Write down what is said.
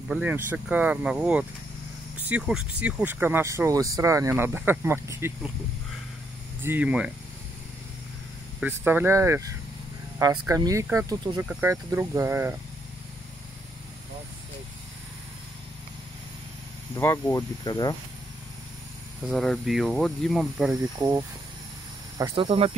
Блин, шикарно, вот. Психушка нашелась, ранена, да, могилу Димы. Представляешь? А скамейка тут уже какая-то другая. 2 годика, да? Заробил. Вот Дима Боровиков. А что там написано?